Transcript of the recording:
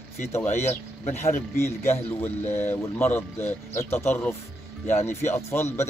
في توعية بنحارب بيه الجهل والمرض، التطرف. يعني في أطفال بدأت.